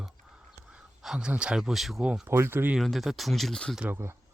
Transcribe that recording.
항상 잘 보시고 벌들이 이런 데다 둥지를 틀더라고요.